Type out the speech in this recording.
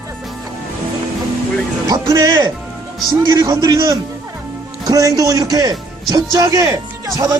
박근혜의 심기를 건드리는 그런 행동은 이렇게 철저하게 차단.